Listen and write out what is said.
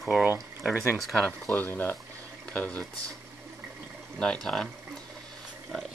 Coral. Everything's kind of closing up because it's nighttime. Alright,